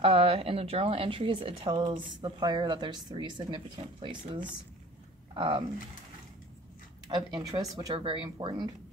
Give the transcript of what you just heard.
In the journal entries, it tells the player that there's three significant places of interest, which are very important.